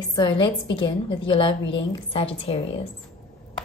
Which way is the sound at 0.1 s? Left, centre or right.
Centre.